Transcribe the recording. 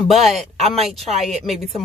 But I might try it maybe tomorrow.